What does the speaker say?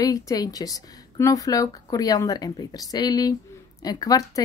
Twee teentjes knoflook, koriander en peterselie. Een kwart.